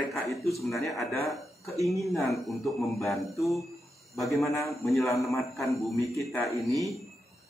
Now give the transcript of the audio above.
Mereka itu sebenarnya ada keinginan untuk membantu bagaimana menyelamatkan bumi kita ini.